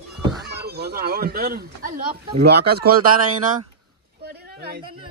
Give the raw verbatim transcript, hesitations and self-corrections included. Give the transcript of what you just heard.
લોક જ ખોલતા નહીં ને.